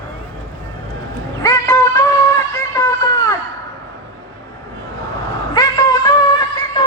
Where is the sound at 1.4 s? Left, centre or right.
Centre.